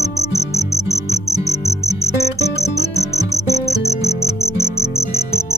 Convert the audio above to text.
(no speech)